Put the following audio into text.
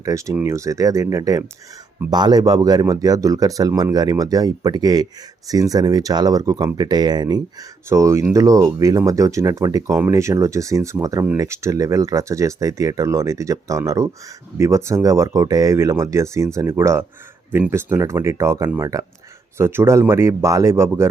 Interesting news అయితే అదేంటంటే బాలయ్య బాబు గారి మధ్య, దుల్కర్ సల్మాన్ గారి మధ్య ఇప్పటికే సీన్స్ అనేవి చాలా వరకు కంప్లీట్ అయ్యాయని. సో ఇందులో వీళ్ళ మధ్య వచ్చినటువంటి కాంబినేషన్లో వచ్చే సీన్స్ మాత్రం నెక్స్ట్ లెవెల్ రచ్చ చేస్తాయి థియేటర్లో అనేది చెప్తా ఉన్నారు. బీభత్సంగా వర్కౌట్ అయ్యాయి వీళ్ళ మధ్య సీన్స్ అని కూడా వినిపిస్తున్నటువంటి టాక్ అనమాట. సో చూడాలి మరి బాలయ్య బాబు గారు.